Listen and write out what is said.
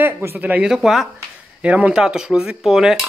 Questo telaietto qua era montato sullo zippone.